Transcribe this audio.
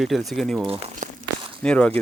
ಡೀಟೇಲ್ಸಿಗೆ ನೀವು ನೇರವಾಗಿ.